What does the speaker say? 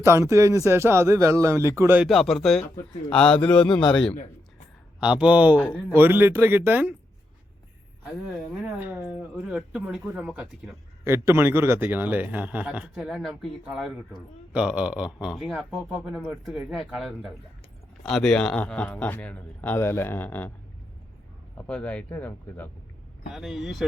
തണുത്ത് കഴിഞ്ഞ ശേഷം അത് വെള്ളം ലിക്വിഡായിട്ട് അപ്പുറത്തെ അതിൽ വന്ന് നിറയും. അപ്പോൾ 1 ലിറ്റർ കിട്ടാൻ അത് എങ്ങനെ ഒരു 8 മണിക്കൂർ നമ്മൾ കത്തിക്കണം. 8 മണിക്കൂർ കത്തിക്കണം അല്ലേ? ആ, ആ. കത്തിച്ചാലേ നമുക്ക് ഈ കളർ കിട്ടുള്ളൂ. ഓ ഓ ഓ ഓ ഇല്ലെങ്കിൽ അപ്പൊ അപ്പൊ നമ്മൾ എടുത്തു കഴിഞ്ഞാൽ കളർ ഉണ്ടാവില്ല. അതെ, ആ ആ. അങ്ങനെയാണ് ഇത്. അതെ അല്ലേ? ആ ആ. അപ്പൊ ഇതായിട്ട് നമുക്ക് ഇതാക്കും. ഞാൻ ഈ.